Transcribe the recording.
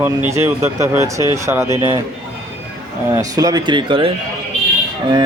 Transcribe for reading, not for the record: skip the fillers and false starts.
নিজেই উদ্যোক্তা হয়েছে, সারাদিনে সুলা বিক্রি করে।